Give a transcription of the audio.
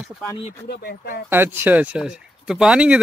से पानी ये पूरा बहता है। अच्छा, तो पानी किधर?